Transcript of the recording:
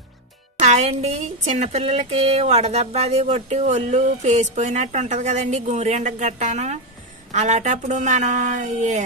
Hi అండి, చిన్నపిల్లలకి వడదెబ్బ అది కొట్టి ఒళ్ళు పేసిపోయినట్టు ఉంటది కదండి గూరెండకు గట్టాను. అలాంటప్పుడు మనం